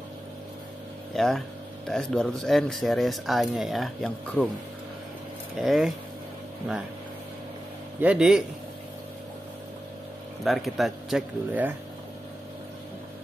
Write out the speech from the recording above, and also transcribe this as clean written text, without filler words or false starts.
Ya, TS200N series A-nya ya, yang chrome. Oke. Nah, jadi ntar kita cek dulu ya.